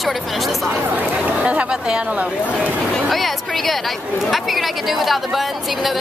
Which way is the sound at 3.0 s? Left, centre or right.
Centre.